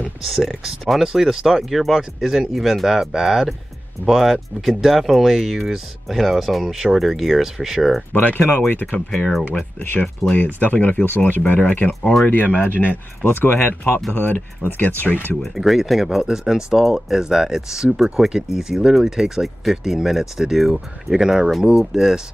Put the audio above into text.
Sixth. Honestly, the stock gearbox isn't even that bad, but we can definitely use, you know, some shorter gears for sure. But I cannot wait to compare with the Shiftplate. It's definitely gonna feel so much better. I can already imagine it. But let's go ahead, pop the hood. Let's get straight to it. The great thing about this install is that it's super quick and easy. Literally takes like 15 minutes to do. You're gonna remove this.